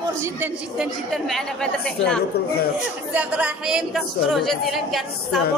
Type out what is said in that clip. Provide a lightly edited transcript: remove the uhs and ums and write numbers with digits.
جدا جدا جدا معنا في هذه الرحلة. كل خير. السي عبد الرحيم كنشكروه جزيلا، كان صبور.